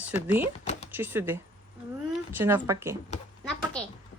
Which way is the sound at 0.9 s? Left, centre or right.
Centre.